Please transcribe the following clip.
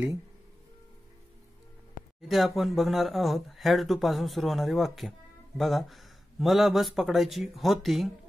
इथे आपण बघणार आहोत हॅड टू पासून सुरू होणारे वाक्य. बघा, मला बस पकडायची होती.